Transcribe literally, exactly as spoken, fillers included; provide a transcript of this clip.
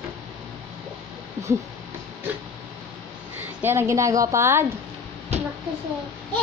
Yan ang ginagawa pag? Kasi.